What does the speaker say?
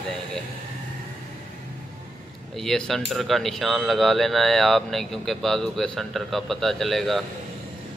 देंगे। ये सेंटर का निशान लगा लेना है आपने, क्योंकि बाजू के सेंटर का पता चलेगा।